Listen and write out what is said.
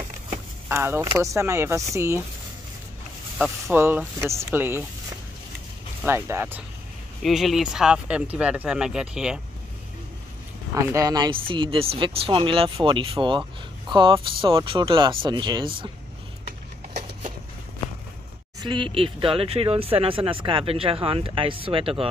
Aloe, first time I ever see a full display like that. Usually it's half empty by the time I get here. And then I see this Vicks Formula 44 cough sore throat lozenges. Honestly, if Dollar Tree don't send us on a scavenger hunt, I swear to God.